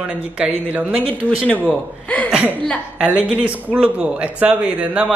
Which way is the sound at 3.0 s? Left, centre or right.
Centre.